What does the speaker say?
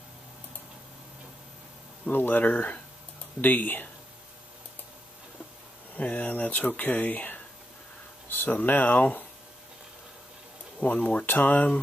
The letter D. And that's okay. So now, one more time.